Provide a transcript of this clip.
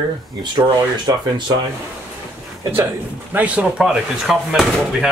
You can store all your stuff inside. It's a nice little product. It's complementary to what we have.